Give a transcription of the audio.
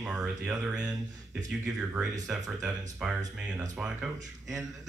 Or at the other end, if you give your greatest effort, that inspires me, and that's why I coach. And